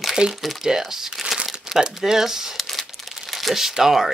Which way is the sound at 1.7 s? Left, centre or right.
Centre.